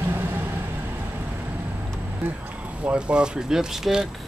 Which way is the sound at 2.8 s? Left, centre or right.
Right.